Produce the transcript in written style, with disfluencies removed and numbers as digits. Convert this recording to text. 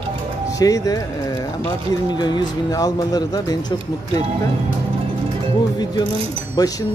Şey de ama 1 milyon 100 bini almaları da beni çok mutlu etti. Bu videonun başında.